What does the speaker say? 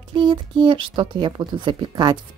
Котлетки, что-то я буду запекать в